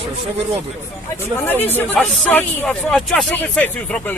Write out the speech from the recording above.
Що ви робите? А навіщо ви тут А що, стоїте? а що ви сесію зробили?